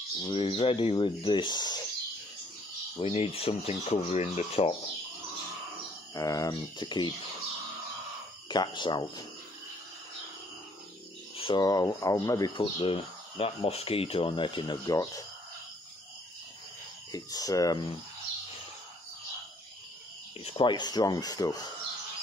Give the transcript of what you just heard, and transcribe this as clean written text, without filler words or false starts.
We're ready with this. We need something covering the top to keep cats out. So I'll maybe put that mosquito netting I've got. It's quite strong stuff.